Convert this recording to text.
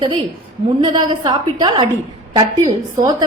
முன்னதாக சாப்பிட்டால் அடி, தட்டில் சோத்த.